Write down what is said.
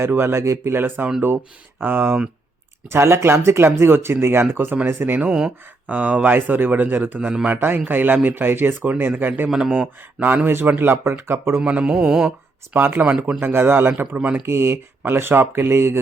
అలాగే పిల్లల సౌండు చాలా క్లమ్జీగా వచ్చింది. ఇక అందుకోసం అనేసి నేను వాయిస్ ఓవర్ ఇవ్వడం జరుగుతుందన్నమాట. ఇంకా ఇలా మీరు ట్రై చేసుకోండి. ఎందుకంటే మనము నాన్ వెజ్ వంటలు అప్పటికప్పుడు మనము స్పాట్లో వండుకుంటాం కదా, అలాంటప్పుడు మనకి మళ్ళీ షాప్కి వెళ్ళి